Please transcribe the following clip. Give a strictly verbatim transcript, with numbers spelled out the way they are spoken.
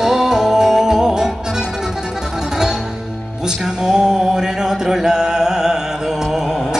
Busca amor en otro lado.